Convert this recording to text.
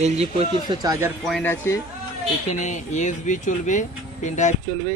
LG 3500 charger point আছে, এখানে USB চলবে, পেন ড্রাইভ চলবে।